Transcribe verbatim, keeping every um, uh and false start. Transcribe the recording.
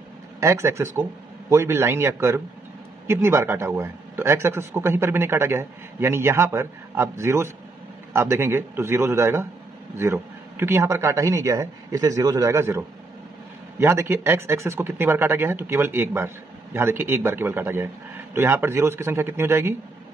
X axis को कोई भी लाइन या कर्व कितनी बार काटा हुआ है, तो एक्स एक्सिस को कहीं पर भी नहीं काटा गया है, यानी यहां पर आप जीरो आप देखेंगे तो जीरो हो जाएगा जीरो, क्योंकि यहां पर काटा ही नहीं गया है इसलिए जीरो हो जाएगा जीरो। यहां देखिए एक्स एक्सिस को कितनी बार काटा गया है, तो केवल एक बार, यहां देखिए एक बार केवल काटा गया है, तो यहां पर जीरो की संख्या कितनी हो जाएगी?